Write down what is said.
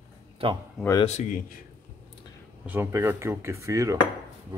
Então, agora é o seguinte. Nós vamos pegar aqui o kefir, ó.